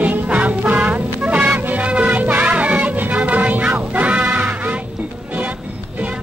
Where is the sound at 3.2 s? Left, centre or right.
Right.